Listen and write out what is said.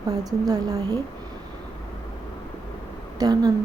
भाजून झाला आहे. त्यानंतर.